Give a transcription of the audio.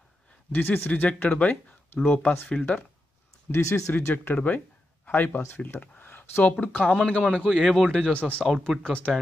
This is rejected by low pass filter, this is rejected by high pass filter. So అప్పుడు కామన్గా మనకు ఏ voltages అవుట్పుట్కి వస్తాయంటే